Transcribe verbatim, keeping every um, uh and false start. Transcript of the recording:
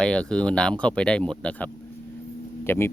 ก็คือน้ำเข้าไปได้หมดนะครับ จะมี